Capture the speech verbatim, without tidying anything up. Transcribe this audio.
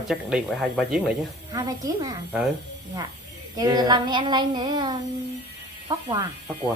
Chắc đi phải hai ba chuyến nữa chứ. Hai ba chuyến nữa à? Ừ. Dạ. Thì lần này anh lên để phát quà. Phát quà.